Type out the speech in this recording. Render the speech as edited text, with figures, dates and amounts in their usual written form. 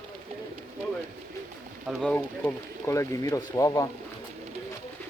Albo u kolegi Mirosława.